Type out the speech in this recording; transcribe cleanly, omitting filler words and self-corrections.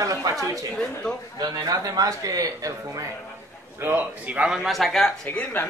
Los pachuches, donde no hace más que el fumé. Luego, si vamos más acá, seguidme a mí.